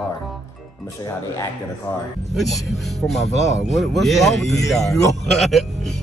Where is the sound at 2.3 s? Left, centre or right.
Centre.